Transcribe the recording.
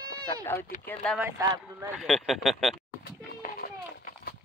Só carro tem que andar mais rápido, né, gente?